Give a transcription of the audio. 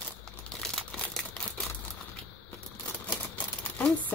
I'm so